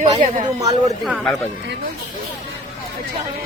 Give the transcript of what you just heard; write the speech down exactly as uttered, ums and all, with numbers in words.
मालवरती. मला पाहिजे.